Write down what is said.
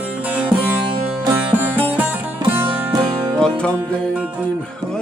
Atam dedim.